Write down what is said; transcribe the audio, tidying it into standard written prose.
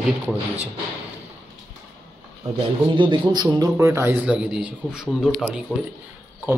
Complete করে দিয়েছে। আর ব্যালকনিতেও দেখুন সুন্দর করে টাইলস লাগিয়ে দিয়েছে, খুব সুন্দর টালি করে।